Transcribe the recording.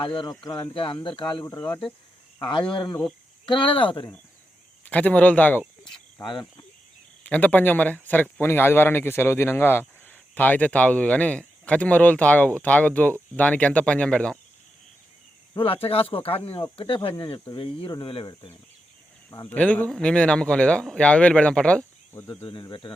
ఆదివారం ఒక్కనాడు, అందుకని అందరు ఖాళీ ఉంటారు కాబట్టి ఆదివారం ఒక్కనాడే తాగుతా నేను. కతి మరోలు తాగవు? తాగను. ఎంత పంజం మరి? సరే పోనీ, ఆదివారం నీకు సెలవు దినంగా తాగితే తాగదు, కానీ కతి మరోలు తాగొద్దు, దానికి ఎంత పంజం పెడదాం? నువ్వు లచ్చ కాసుకో, కానీ నేను ఒక్కటే పని అని చెప్తా, 1000 2000 పెడతా నేను. ఎందుకు, నీ మీద నమ్మకం లేదా? 50,000 పెడదాం పట్టరాదు? వద్దు, నేను పెట్టను.